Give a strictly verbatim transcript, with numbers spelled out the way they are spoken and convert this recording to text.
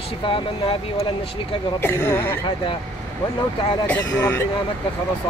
فآمنا به ولن نشرك بربنا أحدا. وأنه تعالى جد ربنا ما اتخذ.